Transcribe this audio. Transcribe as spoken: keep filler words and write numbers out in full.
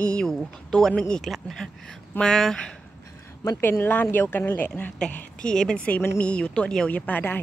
มีอยู่ตัวหนึ่งอีกแล้วนะมา มันเป็นร้านเดียวกันนั่นแหละนะแต่ที่เอเบนซีมันมีอยู่ตัวเดียวยายปาได้